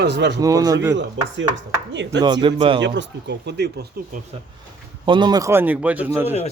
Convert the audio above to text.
Зверху Ну, вона поржавіла, бо сирость там. Ні, та Да, дебела. ціле, я простукав, ходив, простукав, все. Воно механік, бачиш, Торціони.